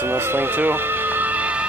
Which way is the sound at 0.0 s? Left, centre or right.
Right.